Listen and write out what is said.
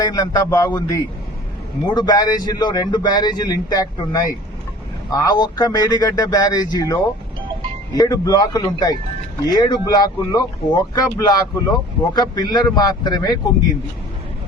లైన్లంతా బాగుంది. 3 బ్యారేజీల్లో 2 బ్యారేజీలు ఇంటాక్ట్ ఉన్నాయి. ఆ ఒక్క మేడిగడ్డ బ్యారేజీలో 7 బ్లాకులు ఉంటాయి. 7 బ్లాకుల్లో ఒక బ్లాకులో ఒక పిల్లర్ మాత్రమే కుంగింది.